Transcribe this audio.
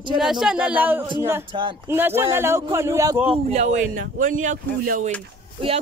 Nashona la ukhona uyagula wena. Wena uyagula wena.